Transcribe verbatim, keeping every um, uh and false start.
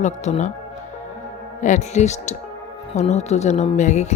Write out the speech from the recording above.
লাগতো না, অ্যাটলিস্ট মনে হতো যেন ম্যাগি।